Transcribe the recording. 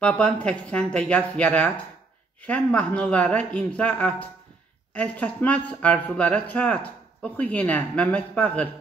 Baban tək sən də yaz yarat, şən mahnılara imza at, əlçatmaz arzulara çat, oxu yenə Məmməd Bağır.